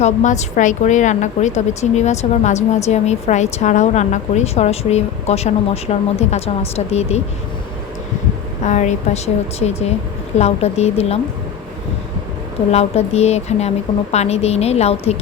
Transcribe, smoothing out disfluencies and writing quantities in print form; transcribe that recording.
সব মাছ ফ্রাই করে রান্না করি, তবে চিংড়ি মাছ আবার মাঝে মাঝে আমি ফ্রাই ছাড়াও রান্না করি, সরাসরি কষানো মশলার মধ্যে কাঁচা মাছটা দিয়ে দিই। আর এই পাশে হচ্ছে এই যে লাউটা দিয়ে দিলাম। তো লাউটা দিয়ে এখানে আমি কোনো পানি দিই নাই, লাউ থেকে।